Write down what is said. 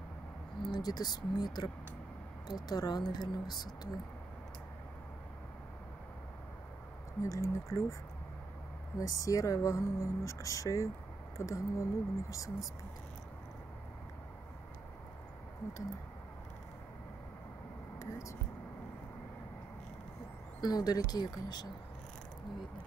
Она где-то с метра полтора, наверное, высотой. У нее длинный клюв. Она серая, вогнула немножко шею, подогнула ногу, мне кажется, она спит. Вот она. Опять. Ну, вдалеке ее, конечно, не видно.